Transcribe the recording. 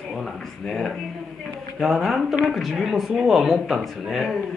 そうなんですね。いや、なんとなく自分もそうは思ったんですよね。